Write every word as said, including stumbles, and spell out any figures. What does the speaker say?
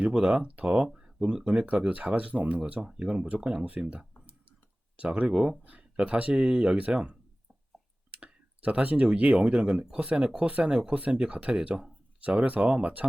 일보다 더 음, 음의 값이 더 작아질 수는 없는 거죠. 이거는 무조건 양수입니다. 자, 그리고 자, 다시 여기서요. 자, 다시 이제 이게 영이 되는 건 코사인의 코사인하고 코사인 B 같아야 되죠. 자, 그래서 마찬.